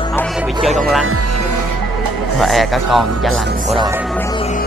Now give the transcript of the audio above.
Không, bị chơi con lăn. Vậy cá con chả lăn của rồi.